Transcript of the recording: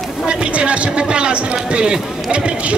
Смотрите, наши купола золотые. Это